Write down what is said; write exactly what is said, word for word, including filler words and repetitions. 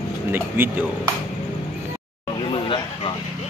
Next video. มือแล้ว.